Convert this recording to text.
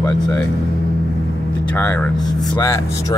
I'd say. The Tyrants. Flat, straight.